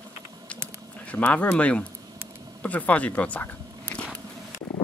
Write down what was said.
什么味儿没有？不知放就不知道咋个。